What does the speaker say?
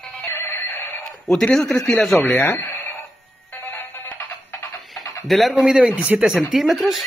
Utiliza tres pilas AA. De largo mide 27 centímetros.